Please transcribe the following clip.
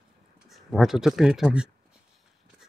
Wāitatapītan.